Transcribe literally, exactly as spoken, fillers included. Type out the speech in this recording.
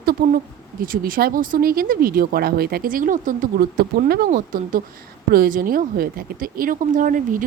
গুরুত্বপূর্ণ কিছু বিষয়বস্তু নিয়ে কিন্তু ভিডিও করা হয়ে থাকে, যেগুলো অত্যন্ত গুরুত্বপূর্ণ এবং অত্যন্ত প্রয়োজনীয় হয়ে থাকে। তো এরকম ধরনের ভিডিও।